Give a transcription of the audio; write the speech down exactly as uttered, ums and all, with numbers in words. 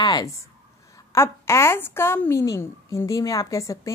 As. अब as का meaning Hindi में आप कह सकते हैं।